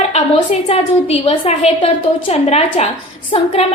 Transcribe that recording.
अमावस्येचा जो दिवस आहे तर तो चंद्राच्या संक्रमण.